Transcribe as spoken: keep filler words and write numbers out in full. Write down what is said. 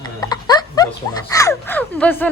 बसून असतो. बसून.